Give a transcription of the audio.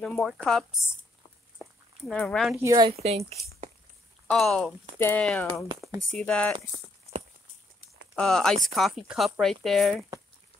Even more cups. And then around here, I think, oh, damn. You see that? Iced coffee cup right there.